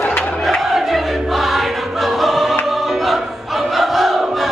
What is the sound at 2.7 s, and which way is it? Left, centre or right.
Crowd, centre.